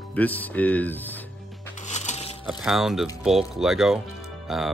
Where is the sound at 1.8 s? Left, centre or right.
Left.